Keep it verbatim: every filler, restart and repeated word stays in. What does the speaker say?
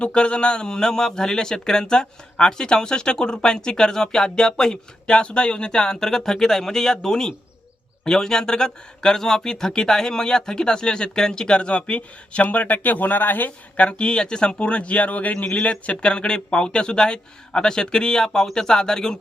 कर्ज न न माफ झालेल्या शेतकऱ्यांचा आठशे चौसष्ट कोटी रुपयांची कर्जमाफी अद्यापही त्यासुद्धा योजनेच्या अंतर्गत थकीत आहे. म्हणजे या दोन्ही योजनेअंतर्गत कर्जमाफी थकीत आहे. मग या थकीत असलेल्या शेतकऱ्यांची कर्जमाफी शंभर टक्के होणार आहे, कारण की याचे संपूर्ण जी आर वगैरे निघलेले आहेत, शेतकऱ्यांकडे पावत्या सुद्धा आहेत. आता शेतकरी या पावत्याचा आधार घेऊन.